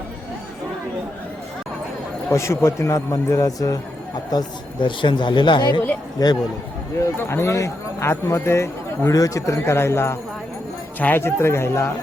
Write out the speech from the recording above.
पशुपतीनाथ मंदिराचं आताच दर्शन झालेलं आहे. जय बोले. आणि आतमध्ये व्हिडिओ चित्रण करायला, छायाचित्र घ्यायला.